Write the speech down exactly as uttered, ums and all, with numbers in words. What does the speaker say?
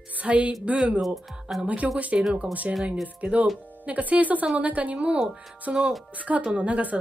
再ブームをあの巻き起こしているのかもしれないんですけど、なんか清楚さの中にもそのスカートの長さ。